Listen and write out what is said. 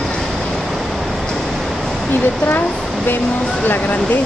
Y detrás vemos la grandeza.